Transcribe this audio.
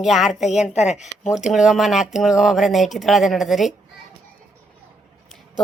6 ತೆಗಿ ಅಂತಾರೆ. 3 ತಿಂಗಳಿಗೊಮ್ಮ, 4 ತಿಂಗಳಿಗೊಮ್ಮ ಬರೀ ನೈಟಿ ತೊಳೆದೇ ನಡ್ದು ರೀ.